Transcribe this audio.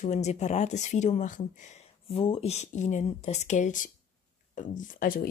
Ein separates Video machen, wo ich ihnen das Geld, also.